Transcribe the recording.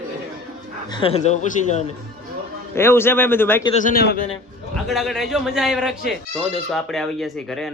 જો પૂછી જવાનું. એવું છે ભાઈ બધું. બાકી તો છે ને હવે તને આગળ આગળ રહેજો, મજા આવી રાખશે. તો દોસ્તો, આપણે આવી ગયા છીએ ઘરે.